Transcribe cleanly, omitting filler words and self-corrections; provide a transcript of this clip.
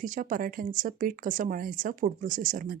मेथीच्या पराठ्यांचं पीठ कसं मळायचं फूड प्रोसेसरमध्ये.